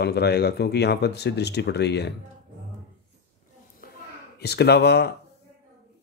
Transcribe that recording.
कराएगा, क्योंकि यहाँ पर से दृष्टि पड़ रही है। इसके अलावा।